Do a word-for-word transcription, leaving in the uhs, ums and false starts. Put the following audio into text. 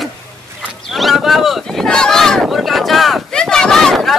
बाबू जिंदाबाद, मुर्गा छाप जिंदाबाद।